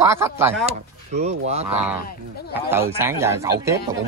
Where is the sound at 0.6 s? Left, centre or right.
Centre.